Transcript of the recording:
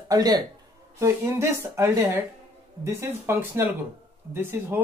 Aldehyde. So in this aldehyde, this is functional group. This is whole.